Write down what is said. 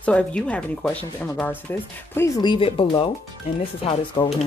So if you have any questions in regards to this, please leave it below. And this is how this goes in.